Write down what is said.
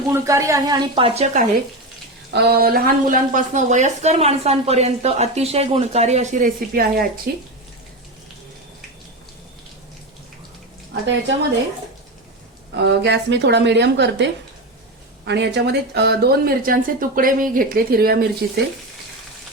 गुणकारी आहे आणि पाचक आहे. लहान मुलांपासून वयस्कर माणसांपर्यंत अतिशय गुणकारी अशी रेसिपी आहे आजची. आता याच्यामध्ये गॅस मी थोडा मीडियम करते आणि याच्यामध्ये 2 मिरच्यांचे तुकडे मी घेतले, हिरव्या मिरचीचे.